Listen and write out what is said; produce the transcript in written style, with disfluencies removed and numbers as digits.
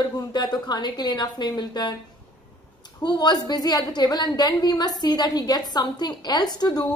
घूमता है तो खाने के लिए इनफ नहीं मिलता है। Who was busy at the table, and then we must see that he gets something else to do.